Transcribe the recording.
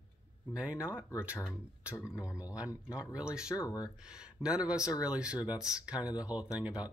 may not return to normal. I'm not really sure. None of us are really sure. That's kind of the whole thing about